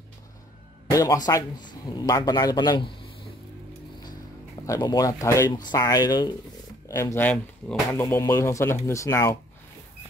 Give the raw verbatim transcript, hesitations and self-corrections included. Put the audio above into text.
ខ្ញុំអស់សាច់បានប៉ុណ្ណាប៉ុណ្ណឹងហើយបងប្អូនថាត្រូវអីខ្សែទៅអែមសែមសំខាន់បងប្អូនមើលក្នុងសិនណានៅស្នោ។